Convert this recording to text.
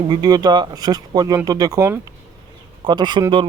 ভিডিওটা শেষ পর্যন্ত দেখুন, কত সুন্দর।